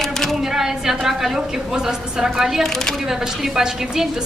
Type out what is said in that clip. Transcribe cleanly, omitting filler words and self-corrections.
Вы умираете от рака легких возраста 40 лет, выкуривая по 4 пачки в день, то